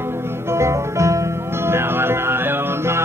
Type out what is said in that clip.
Now I lie on my